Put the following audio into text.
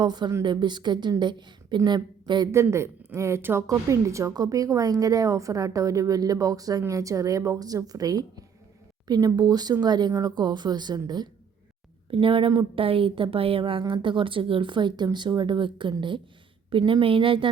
ഓഫറുണ്ട്, ബിസ്ക്കറ്റ് ഉണ്ട്, പിന്നെ ഇതുണ്ട്, ചോക്കോപ്പി ഉണ്ട്. ചോക്കോപ്പിക്ക് ഭയങ്കര ഓഫറാട്ടോ. ഒരു വലിയ ബോക്സ് വാങ്ങിയാൽ ചെറിയ ബോക്സ് ഫ്രീ. പിന്നെ ബൂസ്റ്റും കാര്യങ്ങളൊക്കെ ഓഫേഴ്സ് ഉണ്ട്. പിന്നെ ഇവിടെ മുട്ടായി, ഈത്തപ്പഴം, അങ്ങനത്തെ കുറച്ച് ഗൾഫ് ഐറ്റംസ് ഇവിടെ വെക്കുന്നുണ്ട്. പിന്നെ മെയിനായിട്ട്.